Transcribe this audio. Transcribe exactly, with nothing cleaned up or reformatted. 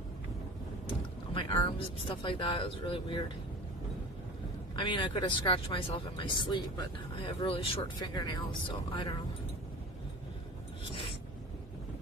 On my arms and stuff like that. It was really weird. I mean, I could have scratched myself in my sleep, but I have really short fingernails, so I don't know.